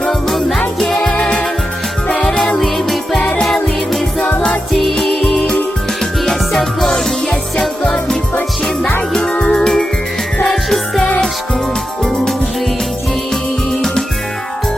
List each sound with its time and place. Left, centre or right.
0.0 s jingle bell: centre
0.8 s music: centre
2.6 s music: centre
9.4 s music: centre
13.3 s music: centre